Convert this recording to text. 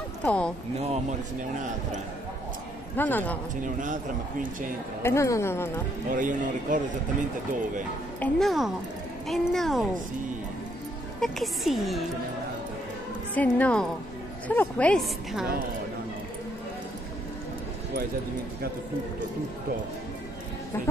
No, amore, ce n'è un'altra. No, no, no. Ce n'è un'altra, ma più in centro. No, no, no, no, no. Ora io non ricordo esattamente dove. No, no. Sì. E che sì? Ce n'è un'altra. Se no, solo questa. No, no, no. Tu hai già dimenticato tutto, tutto. Ma